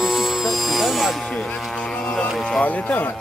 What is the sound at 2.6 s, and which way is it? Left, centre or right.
Speech, left.